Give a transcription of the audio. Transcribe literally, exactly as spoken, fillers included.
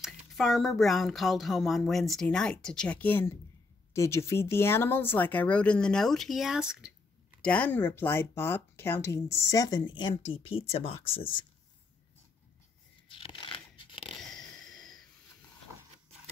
Farmer Brown called home on Wednesday night to check in. "Did you feed the animals like I wrote in the note?" he asked. "Done," replied Bob, counting seven empty pizza boxes.